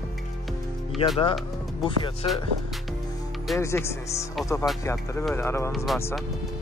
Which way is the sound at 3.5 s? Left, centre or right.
Centre.